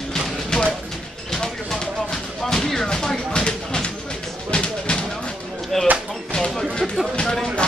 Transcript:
But I was like, if I'm here and I fight, I'm getting punched in the face. You know? Yeah, but So like, I'm gonna be uppercutting.